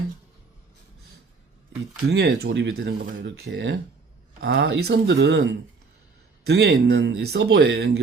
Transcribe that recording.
이 등에 조립이 되는가 봐요. 이렇게. 아, 이 선들은 등에 있는 이 서보에 연결.